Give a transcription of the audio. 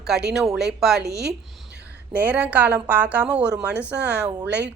கடின உழைப்பாளி. நேரம் காலம் பார்க்காம ஒரு மனுஷன்.